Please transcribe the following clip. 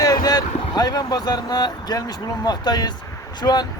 Evler hayvan pazarına gelmiş bulunmaktayız. Şu an